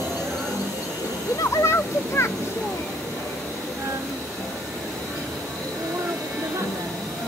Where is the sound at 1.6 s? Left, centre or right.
Left.